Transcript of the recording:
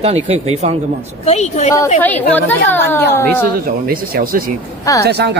但你可以回放的嘛？可以可以。可以，我这个没事就走了，没事，小事情。在香港。